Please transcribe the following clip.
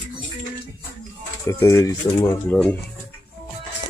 Este de más grande.